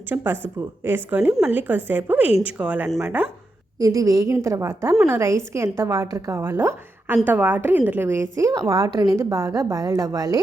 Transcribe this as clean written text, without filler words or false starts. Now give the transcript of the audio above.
కొంచెం పసుపు వేసుకొని మళ్ళీ కొద్దిసేపు వేయించుకోవాలన్నమాట. ఇది వేగిన తర్వాత మనం రైస్కి ఎంత వాటర్ కావాలో అంత వాటర్ ఇందులో వేసి వాటర్ అనేది బాగా బాయిల్డ్ అవ్వాలి.